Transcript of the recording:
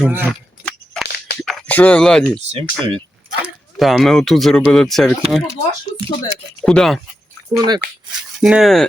Що, Владі? Всім привіт. Так, ми отут зробили це вікно. Дошку сходити. Куди? Курник. Не.